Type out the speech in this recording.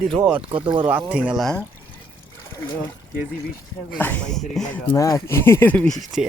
Rod কত বড় earthing এলা। কেজি 20 টাকা করে পাইকারি লাগা। না, কি 20 টাকা।